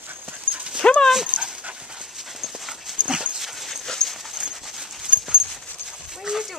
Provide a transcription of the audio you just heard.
Come on. What are you doing?